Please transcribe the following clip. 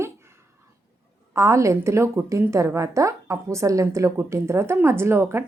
ఆ లెంత్లో కుట్టిన తర్వాత, ఆ పూసల లెంత్లో కుట్టిన తర్వాత మధ్యలో ఒక